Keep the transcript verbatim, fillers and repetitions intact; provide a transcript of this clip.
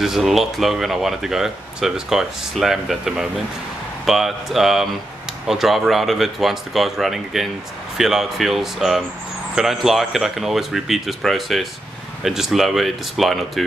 This is a lot lower than I wanted to go, so this car is slammed at the moment. But um, I'll drive around with it once the car's running again, feel how it feels. Um, if I don't like it, I can always repeat this process and just lower it a spline or two.